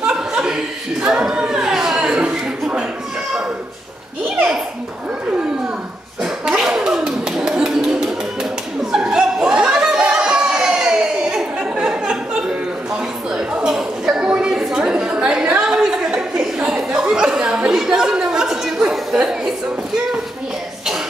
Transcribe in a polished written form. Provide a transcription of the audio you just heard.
See, she's already right now. Eat it! Good boy! Oh, he's like, They're going in. I know, he's got the cake on it and everything now, but he doesn't know what to do with it. He's so cute. He is.